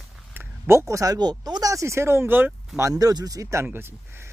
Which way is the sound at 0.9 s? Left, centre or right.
Right.